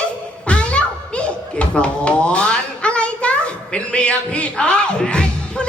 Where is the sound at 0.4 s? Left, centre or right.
Left.